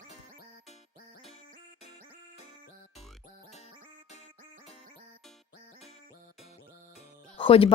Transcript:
Ходьба.